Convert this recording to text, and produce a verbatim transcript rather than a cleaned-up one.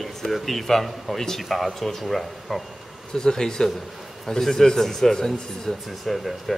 影子的地方哦，一起把它做出来哦。这是黑色的还是不是，这是紫色的？深紫色。紫色的，对。